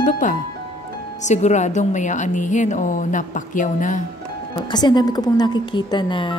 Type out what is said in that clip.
Iba pa, siguradong may aanihin o napakyaw na. Kasi ang dami ko pong nakikita na.